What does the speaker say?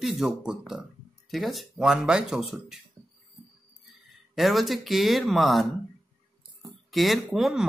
যোগ করতে হবে, ঠিক আছে, 1/64। এবার বলছে কে এর মান, কে এর কোন